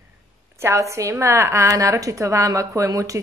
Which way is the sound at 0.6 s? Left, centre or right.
Right.